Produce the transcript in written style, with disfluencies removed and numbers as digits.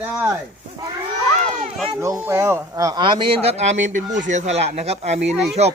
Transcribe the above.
ได้ ลงไปแล้วอามีนครับอามีนเป็นผู้เสียสละนะครับ อามีนนี่ชอบ